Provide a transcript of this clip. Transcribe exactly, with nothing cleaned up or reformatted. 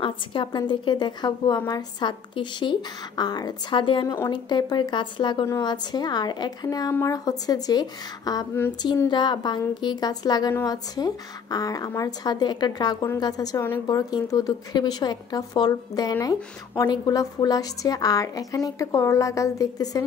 আজকে আপনাদেরকে দেখাবো আমার ছাদ কৃষি। আর ছাদে আমি অনেক টাইপের গাছ লাগানো আছে। আর এখানে আমার হচ্ছে যে চিন্দ্রা বাঙ্গি গাছ লাগানো আছে। আর আমার ছাদে একটা ড্রাগন গাছ আছে অনেক বড়, কিন্তু দুঃখের বিষয় একটা ফল দেয় নাই, অনেকগুলা ফুল আসছে। আর এখানে একটা করলা গাছ দেখতেছেন।